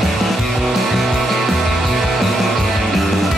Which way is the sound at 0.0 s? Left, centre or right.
Centre.